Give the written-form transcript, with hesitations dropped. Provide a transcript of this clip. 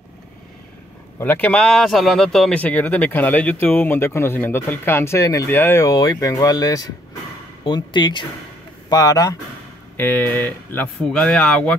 Hola, ¿qué más? Hablando a todos mis seguidores de mi canal de YouTube, Mundo de Conocimiento a tu Alcance. En el día de hoy vengo a darles un tip para la fuga de agua.